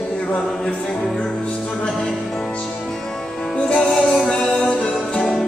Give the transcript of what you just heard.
You run your fingers through my hands without a